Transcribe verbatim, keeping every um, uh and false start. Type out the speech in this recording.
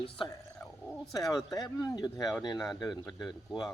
แซวแซวเต็มอยู่แถวนี่นะเดินไปเดินกว้าง.